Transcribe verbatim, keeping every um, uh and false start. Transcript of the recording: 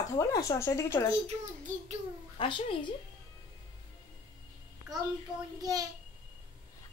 কথা বলো, আসো আসো, এদিকে চলে আসো, আসো এই যে।